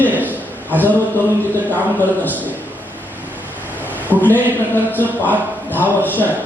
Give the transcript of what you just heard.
हजारो तरुण तिथे काम करत असते. कुठल्याही प्रकारचं 5-10 वर्षात.